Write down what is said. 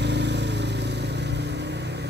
(no speech)